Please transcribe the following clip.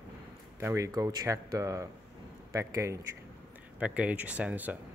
Then we go check the baggage sensor.